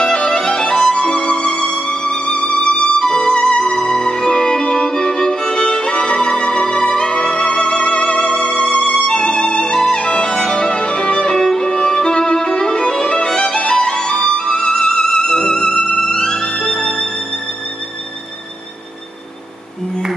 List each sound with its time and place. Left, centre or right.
0.0 s music: left
1.0 s music: left
9.1 s music: left
11.3 s music: centre
11.6 s violin: left
16.1 s music: left